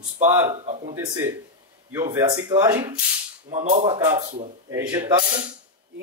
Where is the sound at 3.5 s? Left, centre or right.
Right.